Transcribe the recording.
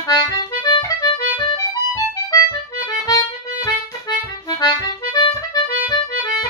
(no speech)